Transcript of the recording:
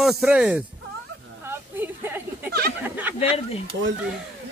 Dos, tres. Verde.